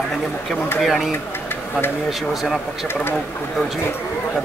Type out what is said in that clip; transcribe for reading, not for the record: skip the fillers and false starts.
माननीय मुख्यमंत्री आणि माननीय शिवसेना पक्षप्रमुख उद्धवजी.